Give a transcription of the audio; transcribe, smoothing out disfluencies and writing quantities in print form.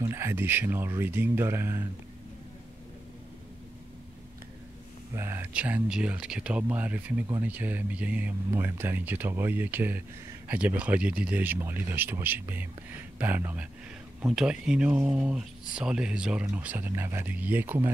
Additional reading دارن و چند جلد کتاب معرفی می‌کنه که می‌گه این مهمترین کتاباییه که اگه بخواید یه دید اجمالی داشته باشید به این برنامه. منتها اینو سال 1991.